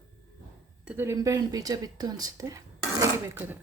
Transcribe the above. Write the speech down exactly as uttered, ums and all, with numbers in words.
ಇದು ಲಿಂಬೆಹಣ್ಣು ಬೀಜ ಬಿತ್ತು ಅನಿಸುತ್ತೆ, ತೆಗಿಬೇಕದು.